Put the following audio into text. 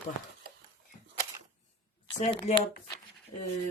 Так. Це для